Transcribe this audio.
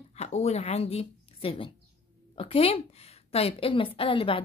هقول عندي 7. Okay، طيب المسألة اللي بعدها.